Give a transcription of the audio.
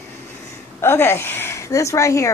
Okay, this right here.